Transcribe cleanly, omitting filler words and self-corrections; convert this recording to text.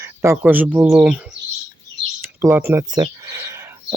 Також було платне це.